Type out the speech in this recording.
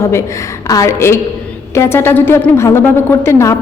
হবে। আর এই ক্যাচাটা যদি আপনি ভালোভাবে করতে না